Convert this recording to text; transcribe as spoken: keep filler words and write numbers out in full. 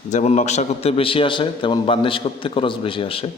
যেমন নকশা করতে বেশি আসে, তেমন বার্নিশ করতে খরচ বেশি আসে।